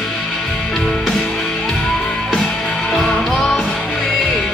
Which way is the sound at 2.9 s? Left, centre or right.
Centre.